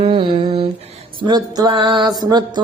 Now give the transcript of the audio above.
స్మృత్వా.